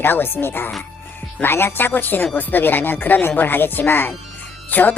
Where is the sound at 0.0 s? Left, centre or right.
Left.